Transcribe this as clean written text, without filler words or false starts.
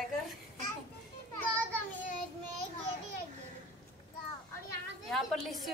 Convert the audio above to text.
2 minute में। यहाँ पर लिस्सी।